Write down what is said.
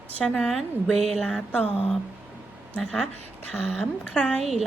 ฉะนั้นเวลาตอบนะคะ ถามใคร